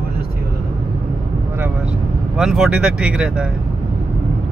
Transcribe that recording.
जबरदस्ती होता था। बराबर 140 तक ठीक रहता है।